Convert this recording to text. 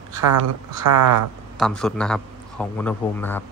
ค่าต่ำสุดนะครับของอุณหภูมินะครับ